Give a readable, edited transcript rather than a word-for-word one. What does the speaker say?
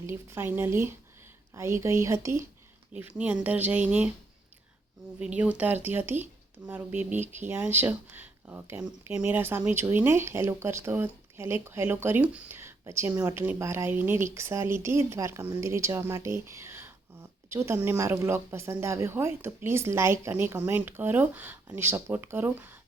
Lift finally આવી ગઈ હતી. લિફ્ટની અંદર જઈને હું વિડીયો ઉતારતી હતી તો મારો બેબી ખિયાંશ કેમેરા સામે જોઈને હેલો કરતો, હેલો હેલો કર્યું. પછી અમે હોટલની બહાર આવીને રિક્ષા લીધી દ્વારકા મંદિરે જવા માટે. જો તમને મારો બ્લોગ પસંદ આવ્યો હોય તો પ્લીઝ લાઈક અને કમેન્ટ કરો અને સપોર્ટ કરો.